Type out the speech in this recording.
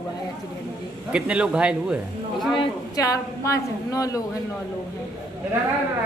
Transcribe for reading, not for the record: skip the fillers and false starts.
हुआ है एक्सीडेंट जी। कितने लोग घायल हुए हैं? उसमें 4, 5, 9 लोग हैं, 9 लोग हैं।